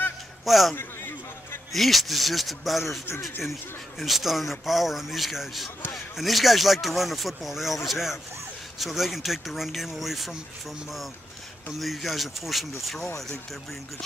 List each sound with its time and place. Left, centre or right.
0.5 s speech: centre
0.7 s a sound: left
1.7 s speech: centre
4.0 s speech: centre
11.8 s speech: centre